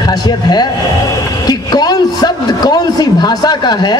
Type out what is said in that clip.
खासियत है कि कौन शब्द कौन सी भाषा का है।